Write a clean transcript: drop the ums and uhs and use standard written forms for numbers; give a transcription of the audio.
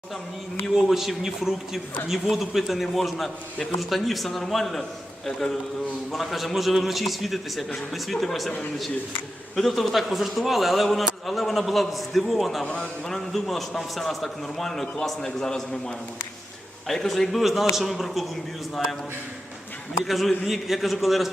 Там ні овочів, ні фруктів, ні воду пити не можна. Я кажу, та ні, все нормально. Я кажу, вона каже, може, ви вночі світитеся? Я кажу, не світимося ми вночі. Ми тобто так пожартували, але вона була здивована, вона не думала, що там все у нас так нормально і класно, як зараз ми маємо. А я кажу, якби ви знали, що ми про Колумбію знаємо. Я кажу, коли